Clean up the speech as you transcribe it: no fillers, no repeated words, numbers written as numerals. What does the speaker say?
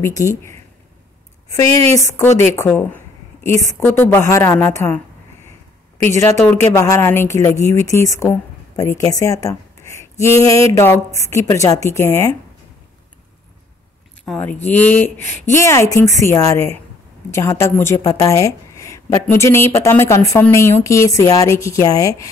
की। फिर इसको देखो, इसको तो बाहर आना था, पिंजरा तोड़ के बाहर आने की लगी हुई थी इसको, पर ये कैसे आता। ये है डॉग्स की प्रजाति के हैं और ये I think सियार है जहाँ तक मुझे पता है, बट मुझे नहीं पता, मैं कंफर्म नहीं हूँ कि ये सियार है कि क्या है।